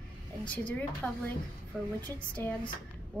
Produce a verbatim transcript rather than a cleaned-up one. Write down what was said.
And to the republic for which it stands,